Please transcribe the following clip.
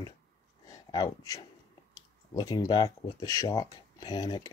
Ouch. Looking back with the shock, panic,